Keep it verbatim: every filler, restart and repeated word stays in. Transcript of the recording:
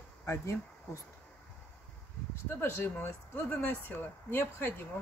один куст. Чтобы жимолость плодоносила, необходимо.